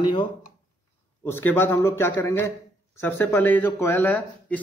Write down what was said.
हो। उसके बाद हम लोग क्या करेंगे, सबसे पहले ये जो कॉयल है इस